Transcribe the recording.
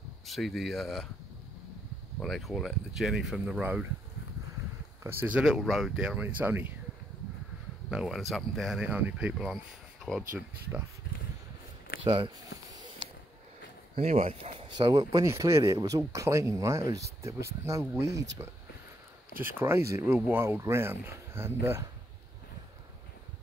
See the what they call it, the Jenny from the road, because there's a little road there. I mean, it's only, no one is up and down it, only people on quads and stuff. So anyway, so when he cleared it, it was all clean, right? There was no weeds, but just crazy, real wild ground. And